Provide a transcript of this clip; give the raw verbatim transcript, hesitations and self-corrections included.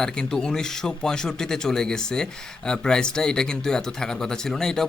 কিন্তু উনিশশো পঁয়ষট্টিতে চলে গেছে প্রাইসটা। এটা কিন্তু এত থাকার কথা ছিল না, এটাও।